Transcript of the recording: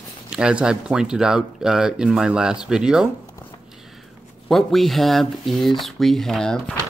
As I pointed out in my last video, what we have is we have